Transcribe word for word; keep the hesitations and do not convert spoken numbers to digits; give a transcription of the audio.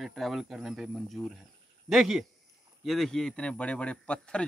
Travel करने पे मंजूर है। देखिए, ये देखिए, इतने बड़े बड़े पत्थर।